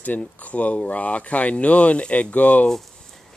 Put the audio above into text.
Chlora, kai non ego.